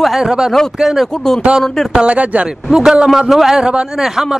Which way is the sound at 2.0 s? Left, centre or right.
Right.